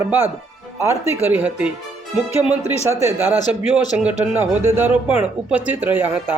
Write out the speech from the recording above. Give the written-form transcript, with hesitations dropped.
બાદ આરતી કરી હતી. મુખ્યમંત્રી સાથે ધારાસભ્યો, સંગઠનના હોદ્દેદારો પણ ઉપસ્થિત રહ્યા હતા.